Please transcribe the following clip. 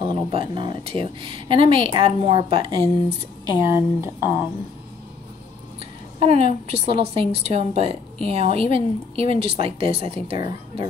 A little button on it too. And I may add more buttons and I don't know, just little things to them, but you know, even just like this, I think they're